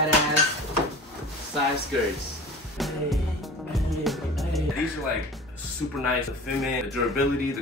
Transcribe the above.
Badass side skirts. These are like super nice. The fitment, the durability, the